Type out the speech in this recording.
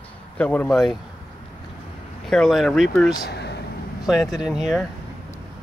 Got one of my Carolina Reapers planted in here.